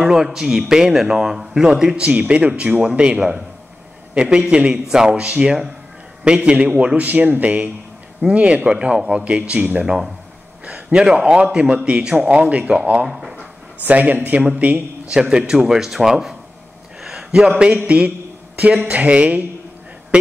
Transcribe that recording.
Lo chỉ bé nữa nó lo tiêu chỉ bé được chịu vấn đề rồi. Ê bé chỉ li giàu xia, bé chỉ li ua lúc xiên đề, nhẹ có thầu họ cái chỉ nữa nó. Nhớ rõ ó Timothy trong ó cái có ó. 2 Timothy chapter 2 verse 12. Giờ bé tí thiết thế.